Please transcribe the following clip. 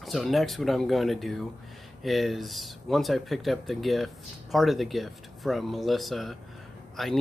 So next, what I'm going to do is, once I picked up the gift, part of the gift from Melissa, I